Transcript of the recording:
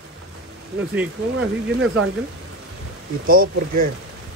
Sí, como así viene sangre. ¿Y todo por qué?